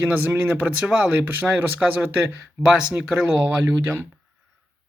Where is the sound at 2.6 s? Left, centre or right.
Centre.